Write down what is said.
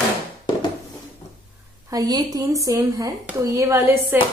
हाँ, ये तीन सेम है। तो ये वाले सेट।